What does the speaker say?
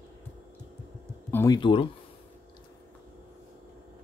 Muy duro.